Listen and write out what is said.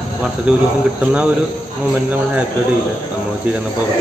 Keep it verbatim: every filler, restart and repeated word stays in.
വർഷത്തിൽ ഒരു ദിവസം കിട്ടുന്ന ഒരു മൊമെൻറ്റ് നമ്മൾ ഹാപ്പിയായിട്ട് ചെയ്യുക. നമ്മൾ ചെയ്യുന്ന പ്രവൃത്തി.